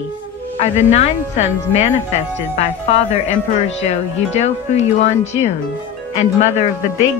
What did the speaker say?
Are the nine sons manifested by Father Emperor Zhou Yudo Fu Yuanjun, and mother of the Big